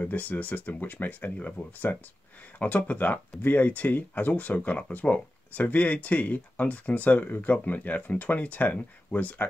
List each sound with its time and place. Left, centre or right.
0.0 s speech: left